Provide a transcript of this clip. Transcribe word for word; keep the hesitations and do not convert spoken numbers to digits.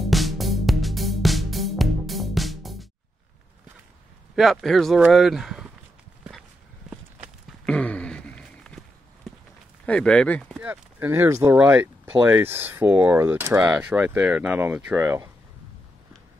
Yep, here's the road. Hey, baby. Yep, and here's the right place for the trash right there, not on the trail.